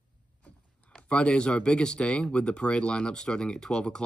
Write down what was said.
Friday is our biggest day, with the parade lineup starting at 12 o'clock.